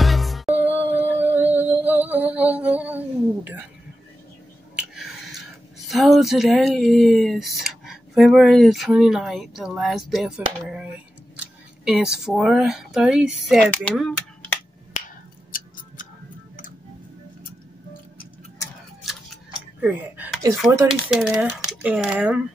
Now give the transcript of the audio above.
So today is February the 29th, the last day of February. And it's 4:37. Period. It's 4:37 and